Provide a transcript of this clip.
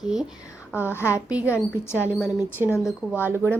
హ్యాపీగా అనిపించాలి మనం ఇచ్చినందుకు, వాళ్ళు కూడా.